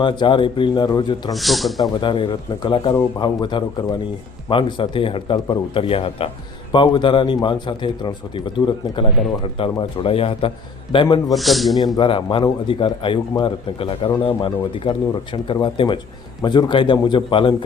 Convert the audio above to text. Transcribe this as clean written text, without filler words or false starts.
4 એપ્રિલના રોજ 300 કરતાં વધારે રત્ન કલાકારો ભાવ વધારો કરવાની માંગ સાથે હડતાળ પર ઉતર્યા હતા. ભાવ વધારાની માંગ સાથે 300થી વધુ રત્ન કલાકારો હડતાળમાં જોડાયા હતા. Diamond worker union દ્વારા માનવ અધિકાર આયોગમાં રત્ન કલાકારોના માનવ અધિકારનું રક્ષણ કરવા તેમજ મજૂર કાયદા મુજબ પાલન.